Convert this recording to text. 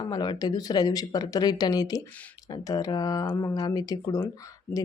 मला वाटतं दुसऱ्या दिवशी परत रिटर्न येते. तर मग आम्ही तिकडून.